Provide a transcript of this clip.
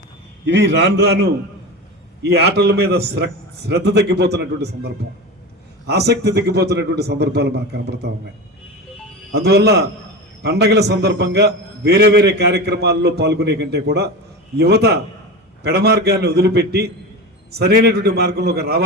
ఇవి రాను రాను ఈ ఆటల మీద శ్రద్ధ తగ్గిపోతున్నటువంటి సందర్భం, ఆసక్తి తగ్గిపోతున్నటువంటి సందర్భాలు మనకు కనపడతా ఉన్నాయి. అందువల్ల పండగల సందర్భంగా వేరే వేరే కార్యక్రమాల్లో పాల్గొనే కంటే కూడా యువత పెడమార్గాన్ని వదిలిపెట్టి సరైనటువంటి మార్గంలోకి రావాలి.